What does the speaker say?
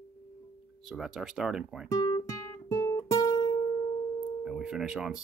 So that's our starting point. And we finish on